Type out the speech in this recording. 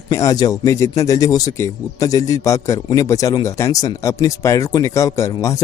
में आ जाओ, मैं जितना जल्दी हो सके उतना जल्दी भागकर उन्हें बचा लूंगा। टैंगसन अपनी स्पाइडर को निकाल कर वहाँ से।